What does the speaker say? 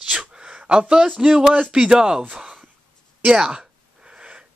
Our first new 1SP Dove. Yeah.